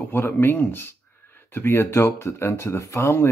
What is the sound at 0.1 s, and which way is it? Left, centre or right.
Speech, left.